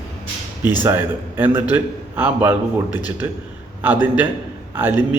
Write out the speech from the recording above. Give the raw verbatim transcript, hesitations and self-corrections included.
പീസായത്. എന്നിട്ട് ആ ബൾബ് പൊട്ടിച്ചിട്ട് അതിന്റെ അലുമിനിയം.